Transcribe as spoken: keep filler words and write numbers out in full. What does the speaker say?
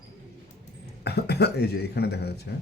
এই যে এখানে দেখা যাচ্ছে, হ্যাঁ।